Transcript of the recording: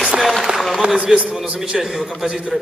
Малоизвестного, но замечательного композитора.